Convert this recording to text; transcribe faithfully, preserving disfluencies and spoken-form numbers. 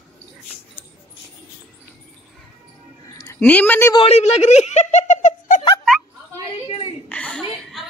नहीं मनी बोली लग रही।